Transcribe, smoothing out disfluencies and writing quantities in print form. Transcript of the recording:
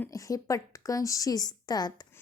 हे पटकन शिजतात.